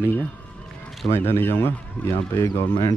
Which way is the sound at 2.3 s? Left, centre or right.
Left.